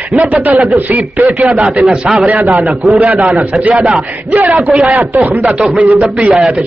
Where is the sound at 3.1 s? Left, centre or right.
Right.